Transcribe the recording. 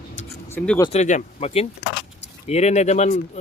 Şimdi göstereceğim. Bakın. Yere ne zaman.